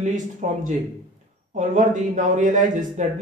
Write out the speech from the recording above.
Released from jail. Allworthy now realizes that